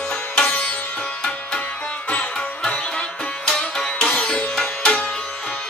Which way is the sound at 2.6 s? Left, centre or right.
Left.